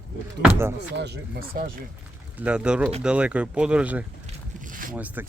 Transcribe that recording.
Тут масажі, масажі. Для далекої подорожі. Ось такі.